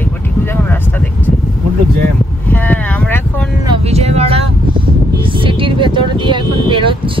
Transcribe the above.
দেখবো। টিকু যখন রাস্তা দেখছে। জ্যাম। হ্যাঁ, আমরা এখন বিজয়ওয়াড়া সিটির ভেতর দিয়ে এখন বেরোচ্ছি।